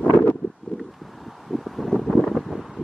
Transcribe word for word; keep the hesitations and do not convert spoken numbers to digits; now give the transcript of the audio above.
(no speech)